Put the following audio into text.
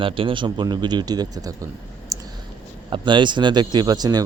না টেনে সম্পূর্ণ ভিডিওটি দেখতে থাকুন। আপনারা স্ক্রিনে দেখতেই পাচ্ছেন।